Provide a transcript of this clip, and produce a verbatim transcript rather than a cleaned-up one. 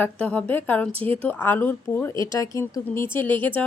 রাখতে হবে, কারণ যেহেতু আলুর পুর এটা কিন্তু নিচে লেগে যাওয়ার।